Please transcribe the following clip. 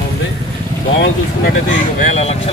ఉంది. దోమలు చూసుకున్నట్టయితే వేల లక్షల.